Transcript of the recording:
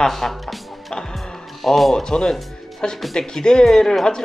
저는 사실 그때 기대를 하지.